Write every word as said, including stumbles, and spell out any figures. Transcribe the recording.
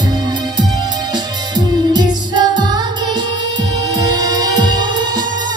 വിശ്വമാകെ.